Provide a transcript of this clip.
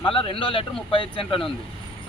మళ్ళీ రెండో లెటర్ 35 సెంట్లు అని ఉంది.